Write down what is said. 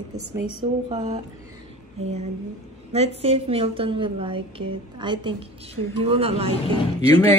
Tapos may suka. Ayan. Let's see if Milton will like it. I think he will not like it. You may.